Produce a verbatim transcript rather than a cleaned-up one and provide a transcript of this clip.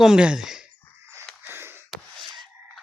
போக முடியாது.